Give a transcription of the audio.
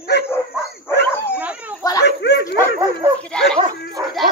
ولا.